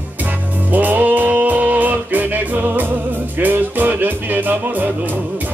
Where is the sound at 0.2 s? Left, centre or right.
Right.